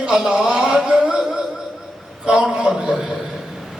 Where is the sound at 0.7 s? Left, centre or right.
Centre.